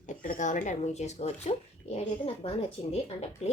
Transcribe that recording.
ఎక్కడ కావాలంటే అక్కడ మూవ్ చేసుకోవచ్చు. ఈ ఐడియా అయితే నాకు బాగా నచ్చింది. అంటే ప్లేస్.